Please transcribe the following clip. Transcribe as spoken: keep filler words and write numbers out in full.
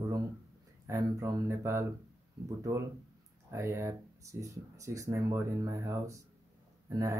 Gurung. I am from Nepal, Butwal. I have six, six members in my house and I.